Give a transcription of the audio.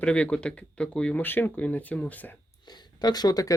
Привик такою машинкою, на цьому все. Так що таке.